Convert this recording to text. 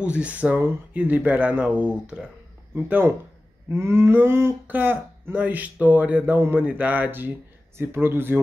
Posição e liberar na outra. Então, nunca na história da humanidade se produziu.